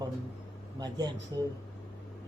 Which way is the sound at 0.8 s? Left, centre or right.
Centre.